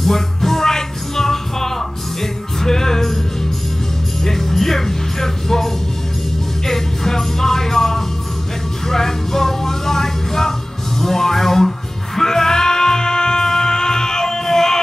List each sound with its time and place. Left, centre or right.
0.0 s music: centre
4.2 s music: centre